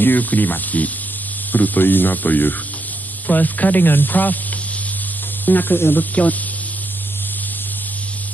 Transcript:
九里町。来るといいなという。 Plus cutting on profit. 学仏教。